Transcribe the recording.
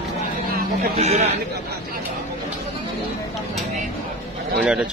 Oh, ini ada.